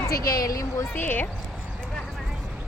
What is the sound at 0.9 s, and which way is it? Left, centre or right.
Speech, left.